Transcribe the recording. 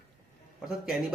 অর্থাৎ।